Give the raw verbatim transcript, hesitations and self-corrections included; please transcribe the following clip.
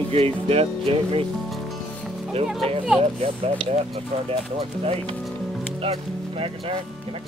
Greased up, check me. Don't stand up, jump back up, and I start out door today. Doctor McIntyre, can I